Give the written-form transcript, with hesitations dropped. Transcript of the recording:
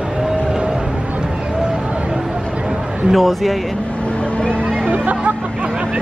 Nauseating.